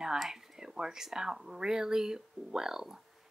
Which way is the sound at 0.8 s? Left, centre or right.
Right.